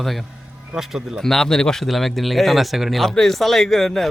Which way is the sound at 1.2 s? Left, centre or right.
Centre.